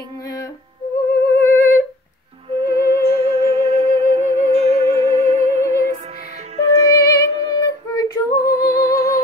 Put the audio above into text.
Her peace, bring her joy.